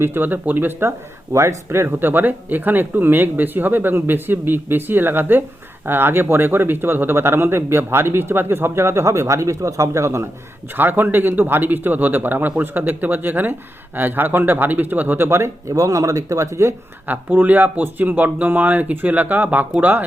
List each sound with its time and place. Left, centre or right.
0.0 s a man's voice: right
1.3 s a man's voice: right
10.8 s a man's voice: right
15.3 s speech: right
15.7 s a man's voice: right
17.1 s a man's voice: right